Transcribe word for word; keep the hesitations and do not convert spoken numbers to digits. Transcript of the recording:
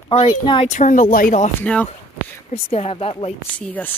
Alright, now I turn the light off now. We're just gonna have that light see us.